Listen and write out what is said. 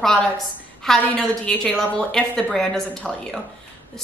Products. How do you know the DHA level if the brand doesn't tell you?